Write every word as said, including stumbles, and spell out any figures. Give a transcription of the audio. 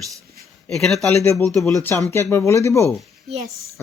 এখানে তালি দিয়ে বলতে বলেছে, আমি কি একবার বলে দিব? Yes.